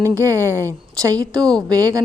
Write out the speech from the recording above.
ನನಗೆ ಚೈತು ಬೇಗನೆ.